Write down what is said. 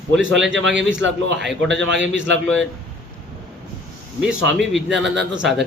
पोलीसवाल्यांच्या मागे मीच लागलो, हायकोर्टाच्या मागे मीच लागलो आहे. मी स्वामी विज्ञानंदांचा साधक.